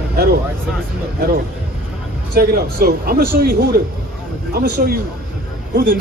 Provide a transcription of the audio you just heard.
At all. At all. Check it out. So I'm gonna show you who the.